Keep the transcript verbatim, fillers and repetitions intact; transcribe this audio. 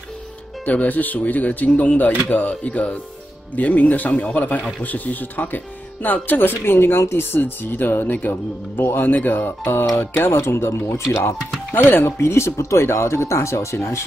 对不对？是属于这个京东的一个一个联名的商品。我后来发现啊，不是，其实是 Target。那这个是变形金刚第四集的那个模呃那个呃 Galvatron 的模具了啊。那这两个比例是不对的啊，这个大小显然是。